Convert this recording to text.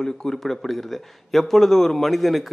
குறிப்பிடப்படுகிறது. எப்பொழுது ஒரு மனிதனுக்கு